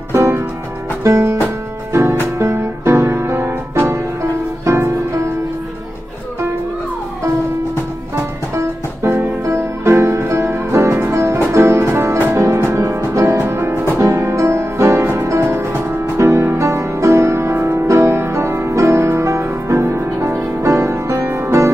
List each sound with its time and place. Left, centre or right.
0.1 s music: right
8.5 s music: right